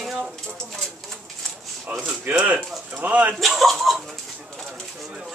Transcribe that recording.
Oh, this is good. Come on.